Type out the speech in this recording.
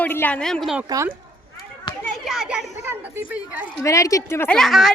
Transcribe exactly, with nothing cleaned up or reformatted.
ഓടില്ലാന്ന് നമുക്ക് നോക്കാം. ഇവരായിരിക്കും ഏറ്റവും first.